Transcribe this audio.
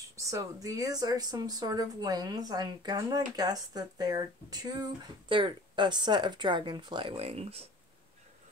So these are some sort of wings. I'm gonna guess that they're a set of dragonfly wings.